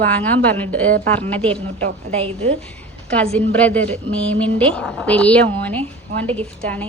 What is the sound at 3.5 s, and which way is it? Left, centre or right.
Speech, centre.